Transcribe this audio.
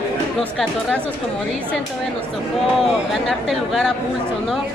Los catorrazos, como dicen, todavía nos tocó ganarte el lugar a pulso, ¿no?